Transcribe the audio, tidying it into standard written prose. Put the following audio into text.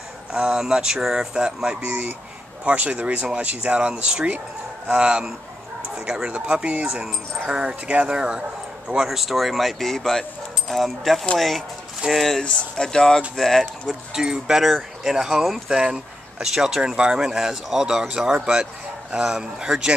I'm not sure if that might be partially the reason why she's out on the street. If they got rid of the puppies and her together, or what her story might be, but definitely is a dog that would do better in a home than a shelter environment, as all dogs are, but her